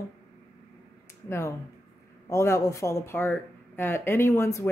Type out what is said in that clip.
No, all that will fall apart at anyone's